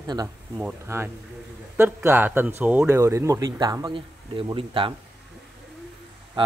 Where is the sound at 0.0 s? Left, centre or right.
Centre.